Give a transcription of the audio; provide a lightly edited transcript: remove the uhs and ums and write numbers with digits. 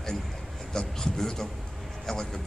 En dat gebeurt ook elke